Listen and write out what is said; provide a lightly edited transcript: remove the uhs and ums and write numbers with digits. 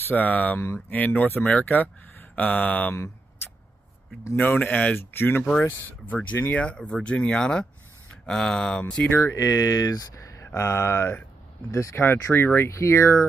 And North America, known as Juniperus virginiana. Cedar is this kind of tree right here.